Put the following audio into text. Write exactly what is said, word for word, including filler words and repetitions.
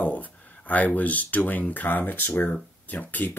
I was doing comics where, you know, people